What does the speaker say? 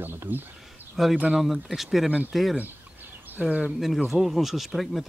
Aan het doen? Wel, ik ben aan het experimenteren. In gevolg ons gesprek met